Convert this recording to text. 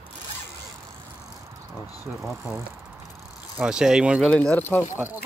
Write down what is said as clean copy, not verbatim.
Oh shit, my pole. Oh shit, you want to reel in the other pole?